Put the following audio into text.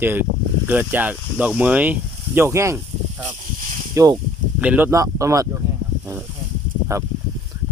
เกิดจากดอกเหมยโยกแห้ง ครับ โยกเล่นรถเนาะประมาณ ยกแห้งครับ ครับ